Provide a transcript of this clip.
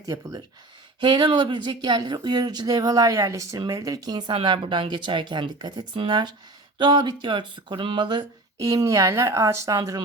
Yapılır. Heyelan olabilecek yerlere uyarıcı levhalar yerleştirilmelidir ki insanlar buradan geçerken dikkat etsinler. Doğal bitki örtüsü korunmalı, eğimli yerler ağaçlandırılmalıdır.